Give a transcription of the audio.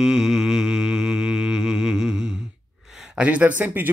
A gente deve sempre pedir